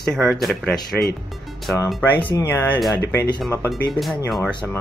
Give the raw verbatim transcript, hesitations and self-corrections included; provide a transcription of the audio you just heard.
Hertz refresh rate. So, ang pricing niya, uh, depende sa mapagbibilhan nyo or sa mga